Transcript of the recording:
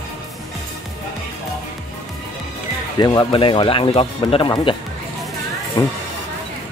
Chị không bên đây ngồi là ăn đi con, bên đó trống rỗng kìa. Ừ.